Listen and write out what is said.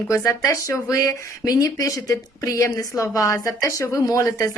За те, що ви мені пишете приємні слова, за те, що ви молите.